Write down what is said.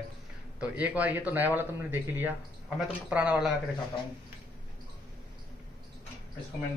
तो एक बार ये तो नया वाला तुमने देख ही लिया, अब मैं तुमको पुराना वाला लगा के दिखाता हूँ। इसको मैं।